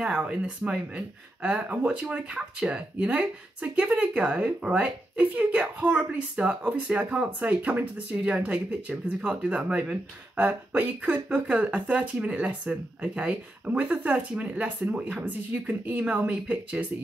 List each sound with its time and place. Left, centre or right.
0.0 s speech: centre